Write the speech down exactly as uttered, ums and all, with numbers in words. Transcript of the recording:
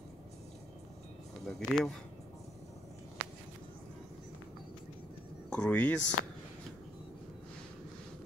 Подогрев. Круиз.